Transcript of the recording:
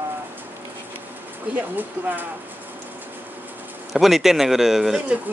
Kuya mutu ma. Tapi ni ten na gere.